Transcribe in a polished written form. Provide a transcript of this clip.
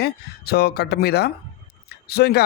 So కట్ట మీద. So ఇంకా.